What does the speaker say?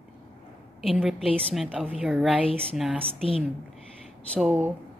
In replacement of your rice na steamed. So,